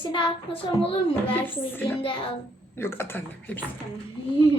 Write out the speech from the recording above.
Hepsini atmasam olur mu? Belki bir günde al. Yok, at annem hepsi. Tamam.